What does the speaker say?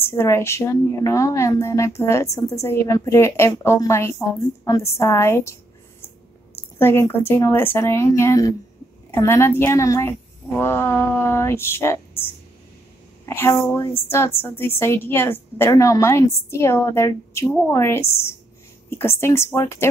Consideration, you know, and then I put, sometimes I even put it on my own on the side so I can continue listening, and then at the end I'm like, whoa, shit, I have all these thoughts, all these ideas, they're not mine still, they're yours, because things work differently.